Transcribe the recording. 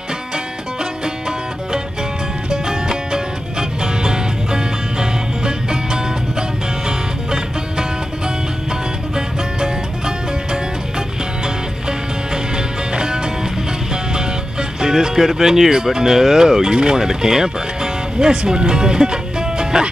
See, this could have been you, but no, you wanted a camper. This wouldn't have been me.